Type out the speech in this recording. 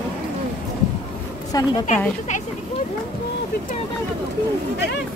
Saan ba tayo? Tayo sa likod.